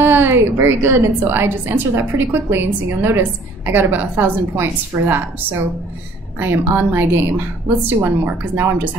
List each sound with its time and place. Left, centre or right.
0.0 s a woman's voice: right